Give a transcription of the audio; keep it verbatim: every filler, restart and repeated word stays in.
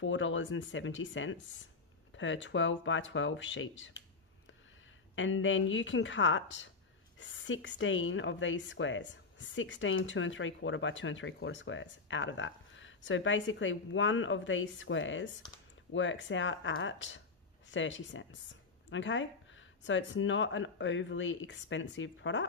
four dollars and seventy cents per twelve by twelve sheet. And then you can cut sixteen of these squares, sixteen two and three quarter by two and three quarter squares out of that. So basically one of these squares works out at thirty cents, okay? So it's not an overly expensive product.